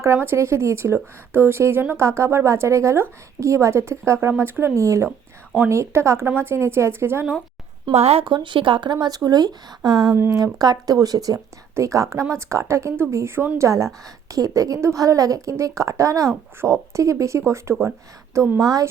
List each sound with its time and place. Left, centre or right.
0.0 s a woman's voice: right
7.9 s speech: right
10.2 s a woman's voice: right
18.6 s a woman's voice: right